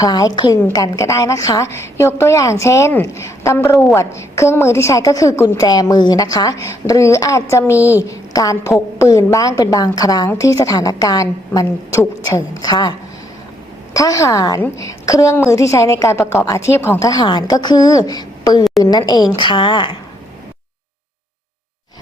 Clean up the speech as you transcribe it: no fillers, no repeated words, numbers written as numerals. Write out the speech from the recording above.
ล้ายคลึงกันก็ได้นะคะ ยกตัวอย่างเช่นตำรวจเครื่องมือที่ใช้ก็คือกุญแจมือนะคะ หรืออาจจะมีการพกปืนบ้างเป็นบางครั้งที่สถานการณ์มันฉุกเฉินค่ะ ทหารเครื่องมือที่ใช้ในการประกอบอาชีพของทหารก็คือ ปืนนั่นเองค่ะ